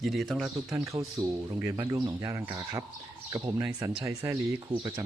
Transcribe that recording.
ยินดีต้อนรับทุกท่านเข้าสู่โรงเรียนบ้านด้วงหนองหญ้ารังกาครับกับผมนายสัญชัยแซ่ลีครูประจำ